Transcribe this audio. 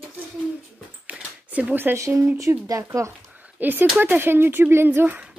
C'est pour sa chaîne YouTube, d'accord. Et c'est quoi ta chaîne YouTube, Lenzo?